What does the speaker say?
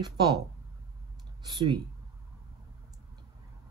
4, 3.